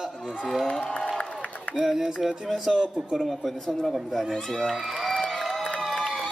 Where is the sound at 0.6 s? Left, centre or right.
Left.